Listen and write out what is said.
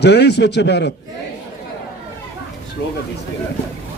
Jai Swachh Bharat.